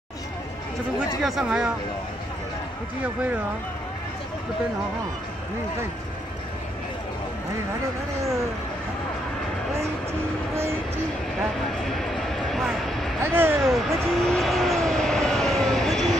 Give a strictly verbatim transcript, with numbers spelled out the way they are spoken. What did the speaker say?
这边飞机要上来哦，飞机要飞了哦，这边哦哈，你看，来了来了来了，飞机飞机来，来了飞机，飞机。